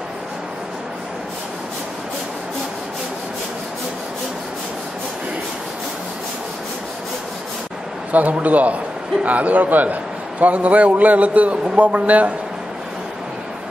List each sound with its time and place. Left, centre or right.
8.1 s a man's voice: right